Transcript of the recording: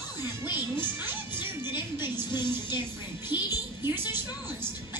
All have wings. I observed that everybody's wings are different. Petey, yours are smallest. But